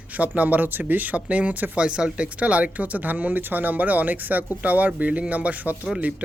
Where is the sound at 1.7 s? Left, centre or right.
Right.